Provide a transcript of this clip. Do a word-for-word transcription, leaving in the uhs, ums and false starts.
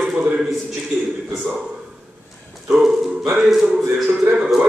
Господарів в місті чи Київ підписав. То в мене є пропозиція, якщо треба, давайте.